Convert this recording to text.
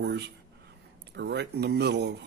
Are right in the middle of